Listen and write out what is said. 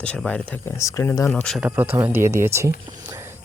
দেশের বাইরে থেকে। স্ক্রিনে দেওয়া নকশাটা প্রথমে দিয়ে দিয়েছি।